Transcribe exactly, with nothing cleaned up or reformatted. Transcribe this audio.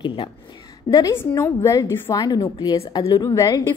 There is no well defined nucleus. അതിലൊരു well.